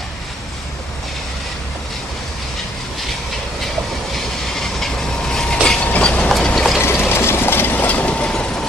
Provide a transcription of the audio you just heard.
(no speech)